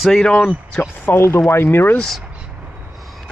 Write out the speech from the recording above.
Seat on. It's got fold-away mirrors.